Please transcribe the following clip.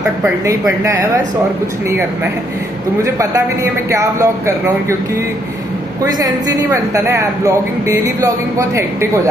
तक पढ़ना ही पढ़ना है बस, और कुछ नहीं करना है। तो मुझे पता भी नहीं है मैं क्या व्लॉग कर रहा हूँ, क्योंकि कोई सेंस ही नहीं बनता ना यार। Vlogging, daily vlogging बहुत हेक्टिक हो जाता।